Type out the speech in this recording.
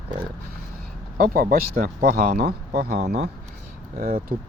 Клею. Опа, бачите, погано, погано. Тут.